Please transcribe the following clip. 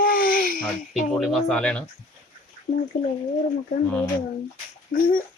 അടിപൊളി മസാലയാണ്. മൂക്കിലെ.